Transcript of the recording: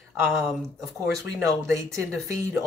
Of course, we know they tend to feed